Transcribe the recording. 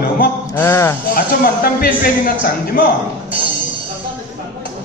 Lo maw? A chu man tam pen pen in a chang di maw?